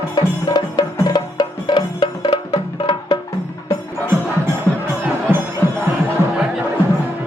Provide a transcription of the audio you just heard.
(no speech)